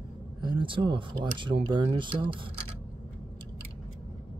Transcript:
And it's off. Watch you don't burn yourself.